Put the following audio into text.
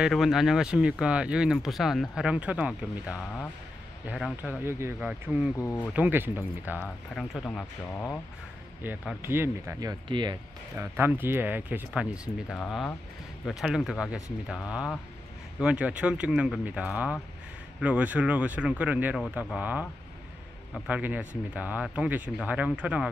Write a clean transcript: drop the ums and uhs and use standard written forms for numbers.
여러분 안녕하십니까? 여기는 부산 화랑초등학교입니다. 여기가 중구 동대신동입니다. 화랑초등학교, 예, 바로 뒤에입니다. 여 뒤에 담 뒤에 게시판이 있습니다. 이거 촬영 들어가겠습니다. 이건 제가 처음 찍는 겁니다. 어슬렁 어슬렁 걸어 내려오다가 발견했습니다. 동대신동 화랑초등학교.